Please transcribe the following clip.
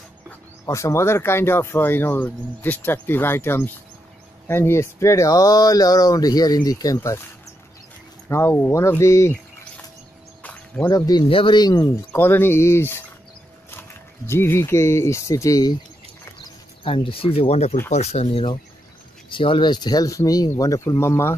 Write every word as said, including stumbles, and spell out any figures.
or some other kind of uh, you know destructive items, and he spread all around here in the campus. Now one of the one of the neighboring colony is G V K City, and she's a wonderful person, you know. She always helps me, wonderful mama.